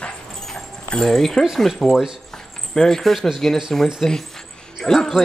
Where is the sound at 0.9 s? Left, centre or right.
Centre.